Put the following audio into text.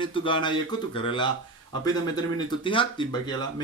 මිනිත්තු ගානයි එකතු කරලා අපි දැන් මෙතන මිනිත්තු 30ක් තිබ්බ කියලා.